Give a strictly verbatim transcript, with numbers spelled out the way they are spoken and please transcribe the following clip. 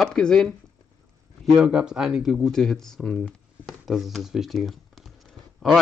Abgesehen, hier gab es einige gute Hits und das ist das Wichtige.